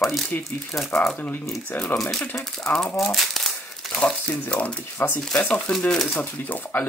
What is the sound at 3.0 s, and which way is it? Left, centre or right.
Crumpling, centre.